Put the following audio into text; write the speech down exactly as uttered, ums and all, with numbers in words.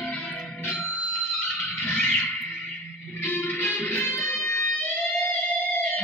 (no speech)